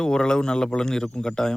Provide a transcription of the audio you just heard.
ஓரளவு நல்ல பலன் இருக்கும் கட்டாயம்.